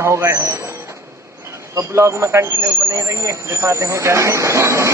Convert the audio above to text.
हो गए हैं। तो ब्लॉग में कंटिन्यू बने रहिए, दिखाते हैं जर्नी।